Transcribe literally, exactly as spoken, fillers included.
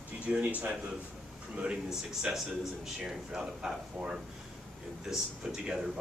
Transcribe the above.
Do you do any type of promoting the successes and sharing throughout the platform, you know, this put together